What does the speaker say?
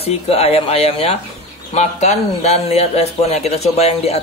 Ke ayam-ayamnya makan dan lihat responnya. Kita coba yang di